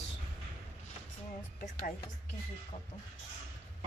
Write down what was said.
Son unos pescaditos, qué rico tú.